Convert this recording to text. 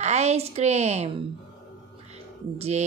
Ice cream. J.